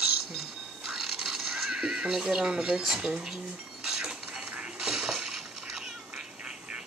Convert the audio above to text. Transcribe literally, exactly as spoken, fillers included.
Let me get on the big screen here.